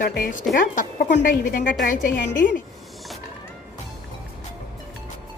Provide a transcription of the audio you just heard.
టేస్ట్గా తప్పకుండా ఈ విధంగా ట్రై చేయండి.